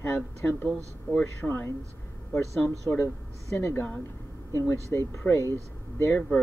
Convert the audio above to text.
Have temples or shrines or some sort of synagogue in which they praise their